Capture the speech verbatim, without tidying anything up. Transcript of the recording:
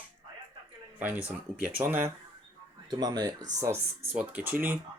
Fajnie są upieczone. Tu mamy sos słodkie chili.